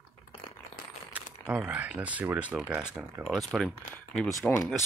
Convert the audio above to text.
All right, let's see where this little guy's gonna go. Let's put him, he was going this